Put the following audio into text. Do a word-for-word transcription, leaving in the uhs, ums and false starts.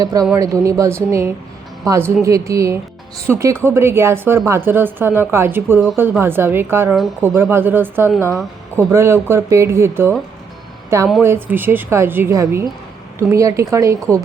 प्रमाणे दोन्ही बाजूने भाजून घेते. सुके खोबरे गॅसवर भाजत असताना काळजीपूर्वकच भाजावे, कारण खोबरं भाजत असताना खोबरं लवकर पेट घेतं, त्यामुळेच विशेष काळजी घ्यावी. तुम्ही या ठिकाणी खोबरं.